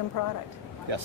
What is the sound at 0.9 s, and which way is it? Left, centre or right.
Speech, right.